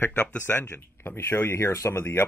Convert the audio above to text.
Picked up this engine. Let me show you here some of the